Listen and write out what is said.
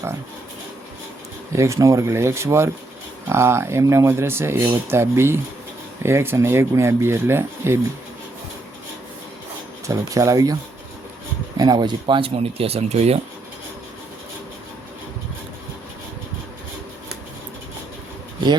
એક્સનો વર્ગ એટલે એક્સ વર્ગ, આ એમને એમ જ રહેશે, એ વત્તા બી એક્સ અને એ ગુણ્યા બી એટલે એ બી. ચલો, ખ્યાલ આવી ગયો. એના પછી પાંચમો નિત્યસમ જોઈએ. એ.